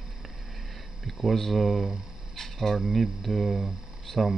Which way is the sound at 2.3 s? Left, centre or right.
Centre.